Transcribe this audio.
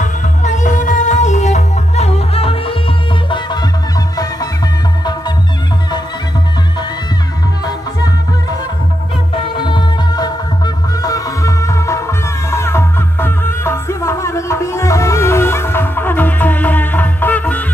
Lain lain daun awi. Raja beureum di Si mama anu ngibing deui anu jaya.